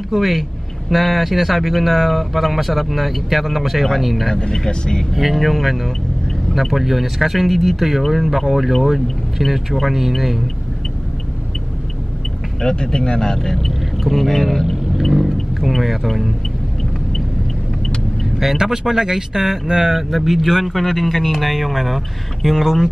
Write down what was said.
Ko eh, na sinasabi ko na parang masarap na tinatanong ko sa iyo kanina. Na delicacy. Yun yung ano, Napoleones. Kaso hindi dito yun, Bacolod. Sinearch ko kanina eh. Pero titingnan natin kung meron. Kung meron. Ayan, tapos pala guys, na videohan ko na din kanina yung ano, yung room.